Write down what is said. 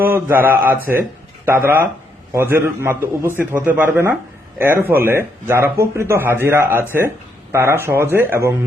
যারা আছে তারা হজের মাধ্যমে উপস্থিত হতে পারবে না। এর ফলে যারা প্রকৃত হাজিরা আছে তারা সহজে এবং